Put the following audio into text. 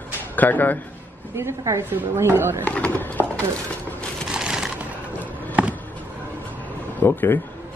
Kai Kai? These are for Kai too, but when he's older. Look. Okay.